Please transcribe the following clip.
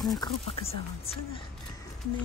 Икру показала вам цены.